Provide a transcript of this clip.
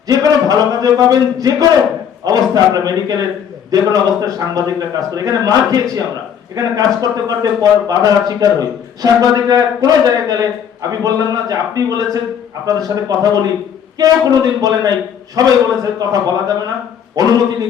যে কোনো ভালো কাজে পাবেন, যে কোনো অবস্থা, আপনার মেডিকেলের যে কোনো অবস্থায় সাংবাদিকরা কাজ করে। এখানে মার খেয়েছি আমরা, এখানে কাজ করতে করতে বাধার শিকার হই। সাংবাদিকরা কোনো জায়গায় গেলে, আমি বললাম না যে আপনি বলেছেন আপনাদের সাথে কথা বলি, কেউ কোনোদিন বলে নাই, সবাই বলেছে কথা বলা যাবে না, অনুমতি।